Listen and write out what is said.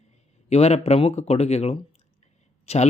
ಇವರ ಪ್ರಮುಖ ಕೊಡುಗೆಗಳು.